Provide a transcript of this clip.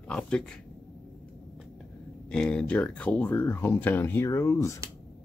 Optic. And Jarrett Culver, Hometown Heroes.